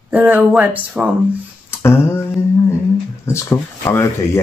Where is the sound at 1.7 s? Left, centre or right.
Centre.